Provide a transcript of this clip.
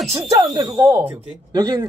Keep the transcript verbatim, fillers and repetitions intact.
진짜 안 돼, 그거. 오케이, 오케이. 여긴.